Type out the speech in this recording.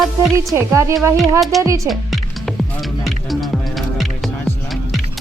હાથ ધરી છે. કાર્યવાહી હાથ ધરી છે. મારું નામ ધનાભાઈ રાઘાભાઈ સાંચલા.